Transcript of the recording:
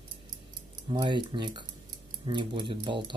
Маятник не будет болтаться.